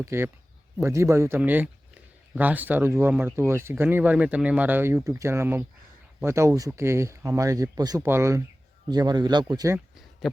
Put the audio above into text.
કે બધી બાજુ તમને ઘાસચારો જોવા મળતો હશે. ઘણીવાર મેં તમને મારા યુટ્યુબ ચેનલમાં બતાવું છું કે અમારે જે પશુપાલન જે અમારો ઇલાકો છે ત્યાં.